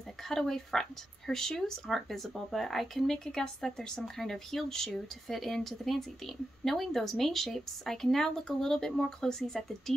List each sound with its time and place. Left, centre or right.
0.3 s speech: centre
3.3 s speech: centre